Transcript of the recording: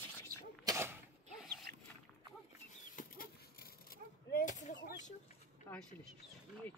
نه، خوبه شو؟ آشلش.